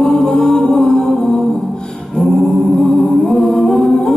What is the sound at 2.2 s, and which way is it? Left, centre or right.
Singing, centre.